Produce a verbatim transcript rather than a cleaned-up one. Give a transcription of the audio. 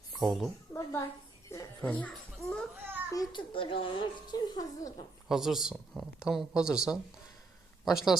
Oğlum. Baba, Efendim? Bu YouTuber olmak için hazırım. Hazırsın. Ha, tamam, hazırsan başlarsın.